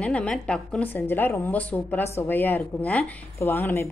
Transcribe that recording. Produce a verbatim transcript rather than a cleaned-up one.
நம்ம டக்குன்னு செஞ்சலாம், ரொம்ப சூப்பராக சுவையாக இருக்குங்க. இப்போ வாங்க நம்ம.